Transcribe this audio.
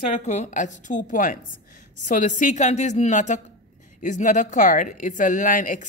Circle at 2 points. So the secant is not a chord, it's a line.